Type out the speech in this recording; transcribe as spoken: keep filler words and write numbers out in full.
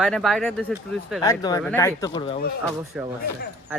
মানে বাইরের দেশের টুরিস্টরা একদম একদম গাইড তো করবে অবশ্যই। অবশ্যই অবশ্যই। আর।